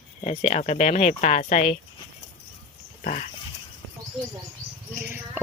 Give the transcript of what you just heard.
เดี๋ยวสิเอากระแบะมาให้ปลาใส่ ปลา